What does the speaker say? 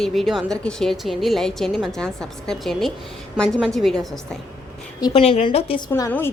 ఈ వీడియో అందరికీ షేర్ చేయండి, లైక్ చేయండి, మన ఛానల్ సబ్స్క్రైబ్ చేయండి. మంచి మంచి వీడియోస్ వస్తాయి. ఇప్పుడు నేను రెండో తీసుకున్నాను.